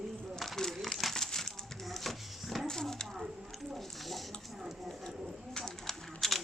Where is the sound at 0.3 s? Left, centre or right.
Centre.